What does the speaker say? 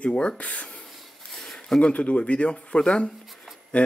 It works. I'm going to do a video for that.